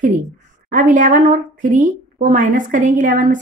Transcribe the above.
3। अब 11 और 3 को माइनस करेंगे, 11 में।